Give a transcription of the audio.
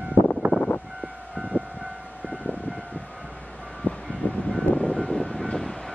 (no speech)